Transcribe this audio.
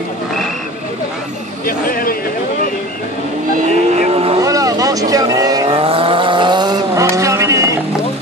Voilà, manche terminée. Manche terminée.